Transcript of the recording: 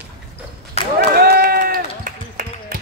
One free throw.